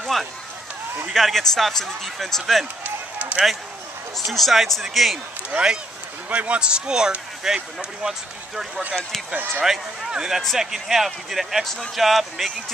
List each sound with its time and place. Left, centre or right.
0.0 s a sound: centre
1.1 s speech: centre
2.8 s run: right
4.3 s speech: centre
5.5 s a man's voice: centre
11.6 s speech: centre